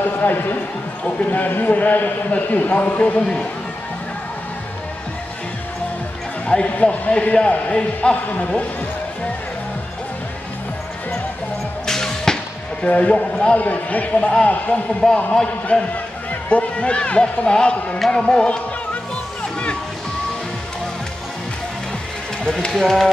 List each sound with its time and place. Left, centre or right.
0.0 s a man's voice: left; by 3.4 s centre
6.4 s a man's voice: left
11.8 s music: centre
12.8 s a man's voice: left
22.4 s speech: centre